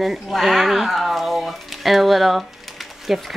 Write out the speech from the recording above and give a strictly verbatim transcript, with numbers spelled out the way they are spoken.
And Wow. Annie. And a little gift card.